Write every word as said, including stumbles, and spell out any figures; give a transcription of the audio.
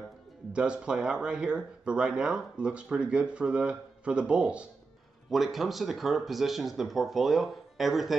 does play out right here. But right now, looks pretty good for the for the bulls. When it comes to the current positions in the portfolio, everything